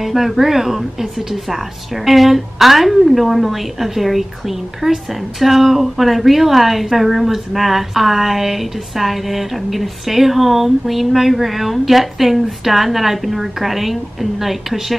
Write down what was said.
My room is a disaster, and I'm normally a very clean person. So when I realized my room was a mess, I decided I'm gonna stay home, clean my room, get things done that I've been regretting, and like push it.